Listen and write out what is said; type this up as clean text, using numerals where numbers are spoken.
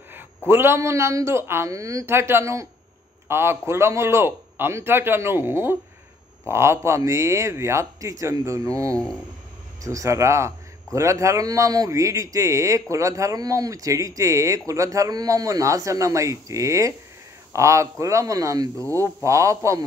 కులమునందు అంతటను, ఆ కులములో అంతటను పాపమే వ్యాప్తి చెందును. చూసారా, కులధర్మము వీడితే, కులధర్మము చెడితే, కులధర్మము నాశనమైతే ఆ కులమునందు పాపము.